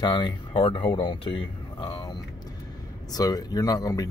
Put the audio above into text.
Tiny, hard to hold on to. So you're not going to be